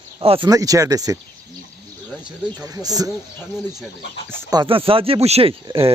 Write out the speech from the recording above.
Aslında içeridesin. Ben içerideyim, çalışmasam ben tamamen içerideyim. Aslında sadece bu şey.